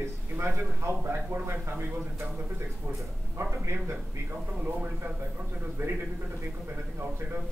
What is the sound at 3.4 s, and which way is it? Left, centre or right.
Speech, right.